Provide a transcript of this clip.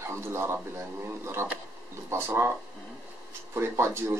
الحمد لله رب العالمين, le rap de Basra, je pourrais pas dire.